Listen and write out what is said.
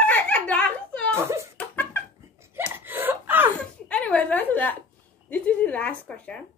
Like a dog so. Anyways, that's that. This is the last question.